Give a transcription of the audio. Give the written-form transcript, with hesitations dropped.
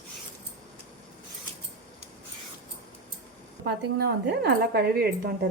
பார்த்திங்கன்னா வந்து நல்லா கழுவி எடுத்து.